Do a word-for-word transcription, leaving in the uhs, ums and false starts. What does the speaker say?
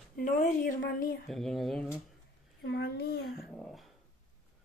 Νόερ, Γερμανία. Για να δω, να δω, να δω. Γερμανία.